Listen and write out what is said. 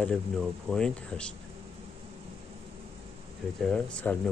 9.8 دەبێتە سالب.